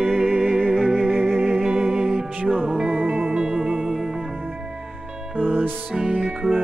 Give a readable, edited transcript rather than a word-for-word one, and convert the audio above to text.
Joy, the secret.